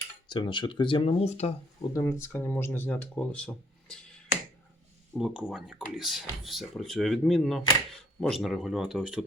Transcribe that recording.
Це в нас швидкоз'ємна муфта. Одним натисканням можна зняти колесо. Блокування коліс. Все працює відмінно. Можна регулювати ось тут.